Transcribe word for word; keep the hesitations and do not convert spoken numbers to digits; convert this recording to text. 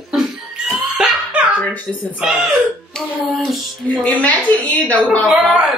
Drench this in sauce. Imagine eating that without sauce.